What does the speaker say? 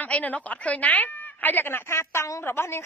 អីនៅនោះក៏អត់ឃើញដែរ។ ហើយលក្ខណៈថាតង់របស់នាង